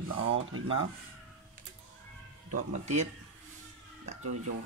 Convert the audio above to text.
ល្អធ្វើមក បន្ទាប់មកទៀតដាក់ចូលយក។